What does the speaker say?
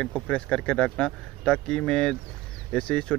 को प्रेस करके रखना, ताकि मैं ऐसे ही।